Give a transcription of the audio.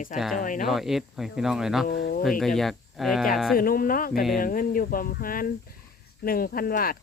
สาว จาก จอยเนาะ ร้อยเอ็ดพ่อแม่พี่น้องเลยเนาะ โดย เพิ่นก็อยาก เหลือจากซื้อนมเนาะก็ แม่น เหลือเงินอยู่ประมาณ1,000 บาท